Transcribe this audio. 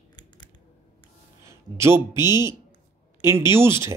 जो be induced है।